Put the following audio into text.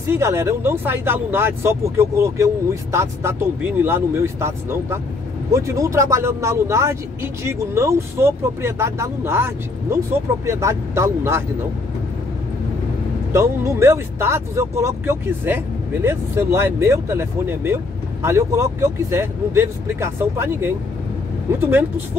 Sim, galera, eu não saí da Lunardi só porque eu coloquei um status da Tombini lá no meu status, não, tá? Continuo trabalhando na Lunardi e digo, não sou propriedade da Lunardi. Não sou propriedade da Lunardi, não. Então, no meu status eu coloco o que eu quiser, beleza? O celular é meu, o telefone é meu. Ali eu coloco o que eu quiser, não devo explicação pra ninguém. Muito menos pros